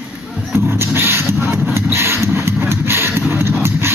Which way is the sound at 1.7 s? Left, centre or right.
Right.